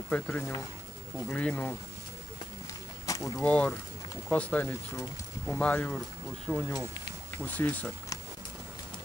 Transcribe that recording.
Petrinju, u Glinu, u Dvor, u Kostajnicu, u Majur, u Sunju, u Sisak.